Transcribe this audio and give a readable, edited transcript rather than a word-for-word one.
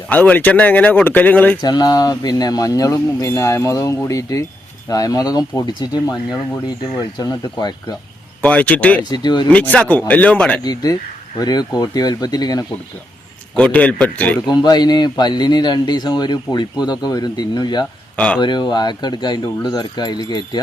അത് വെളിച്ചെണ്ണ എങ്ങനെയാ കൊടുക്കല് നിങ്ങള്? വെളിച്ചെണ്ണ പിന്നെ മഞ്ഞളും പിന്നെ അയമോദകവും കൂടിയിട്ട്, അയമോദകം പൊടിച്ചിട്ട് മഞ്ഞളും കൂടിയിട്ട് വെളിച്ചെണ്ണ ഇട്ട് കുഴക്കുക. കുഴച്ചിട്ട് കുഴച്ചിട്ട് ഒരു മിക്സ് ആക്കും എല്ലാം പാടെ. ആക്കിയിട്ട് ഒരു കോട്ടി വലുപ്പത്തിൽ ഇങ്ങനെ കൊടുക്കുക. കോട്ടി വലിപ്പത്തിൽ കൊടുക്കുമ്പോ അതിന് പല്ലിന് 2 ദിവസം ഒരു പുളിപ്പ് ഇതൊക്കെ വരും, തിന്നില്ല. ഒരു വാക്കെടുക്കുക, അതിന്റെ ഉള്ളു തുറക്കുക, അതിൽ കയറ്റുക.